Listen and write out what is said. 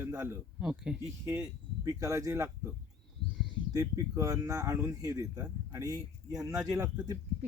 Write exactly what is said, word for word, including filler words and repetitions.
झालं ओके की हे पिकाला जे लागतं ते पिकांना आणून हे देतात आणि यांना जे लागतं ते.